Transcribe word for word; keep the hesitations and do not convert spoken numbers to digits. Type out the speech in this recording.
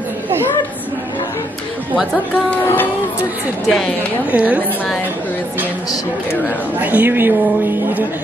What? What's up, guys? Today I'm in my Parisian chic era. Period.